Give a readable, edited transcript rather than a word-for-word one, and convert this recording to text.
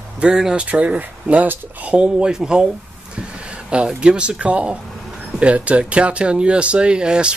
Very nice trailer. Nice home away from home. Give us a call at Cowtown USA. Ask